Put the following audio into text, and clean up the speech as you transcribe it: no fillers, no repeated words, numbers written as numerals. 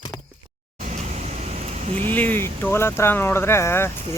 ಇಲ್ಲಿ ಟೋಲ್ ಹತ್ರ ನೋಡಿದ್ರೆ.